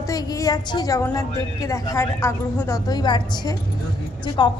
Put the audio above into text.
এগিয়ে যাচ্ছি, জগন্নাথ দেবকে দেখার আগ্রহ ততই বাড়ছে যে কখন।